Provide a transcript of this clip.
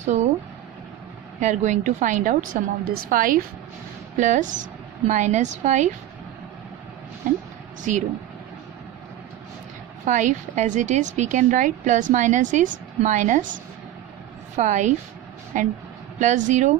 So we are going to find out sum of this. 5 plus minus 5 and 0. 5 as it is we can write, plus minus is minus 5 and plus 0.